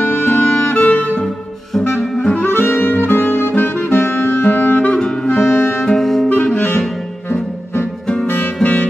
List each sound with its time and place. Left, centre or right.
0.0 s music: left
2.1 s saxophone: left
2.4 s music: left
4.9 s clarinet: centre
5.5 s music: left
5.9 s music: centre
6.3 s clarinet: left